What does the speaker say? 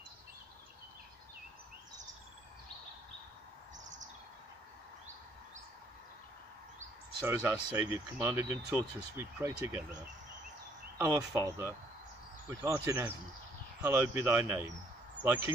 So as our Saviour commanded and taught us, we pray together. Our Father, which art in heaven, hallowed be thy name. Thy kingdom.